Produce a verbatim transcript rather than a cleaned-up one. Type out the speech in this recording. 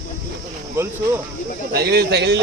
గొలుసు. తగిలి తగిలి.